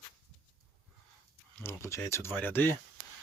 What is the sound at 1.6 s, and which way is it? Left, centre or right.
Speech, centre.